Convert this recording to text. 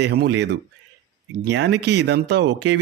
సందేహము లేదు. జ్ఞానికి ఇదంతా ఒకే.